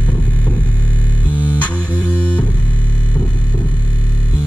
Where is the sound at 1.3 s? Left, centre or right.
Right.